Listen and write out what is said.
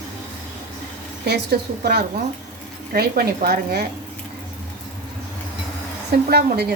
Taste சூப்பராக இருக்கும். Try பண்ணி பாருங்கள். சிம்பிளாக முடிஞ்சிடும்.